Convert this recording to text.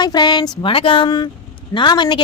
Hi friends, வணக்கம். நாம் இன்னைக்கு